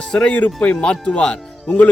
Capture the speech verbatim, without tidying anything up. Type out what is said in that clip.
சிறையிருப்பை மாற்றுவார். உங்களுக்கு.